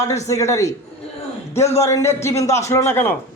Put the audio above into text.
ওয়ার্ডের সেক্রেটারি, দেলদুয়ারের নেতৃবৃন্দ আসলো না কেন?